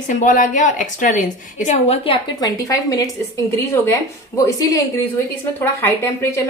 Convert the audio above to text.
Symbol आ गया और extra rinse. क्या हुआ कि आपके 25 मिनट्स इंक्रीज हो गए, वो इसीलिए इंक्रीज हुए कि इसमें थोड़ा हाई टेम्परेचर।